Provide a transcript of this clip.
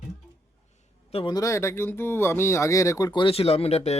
তো বন্ধুরা, এটা কিন্তু আমি আগে রেকর্ড করেছিলাম, এটা।